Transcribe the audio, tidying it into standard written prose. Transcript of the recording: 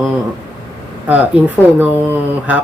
Info nung.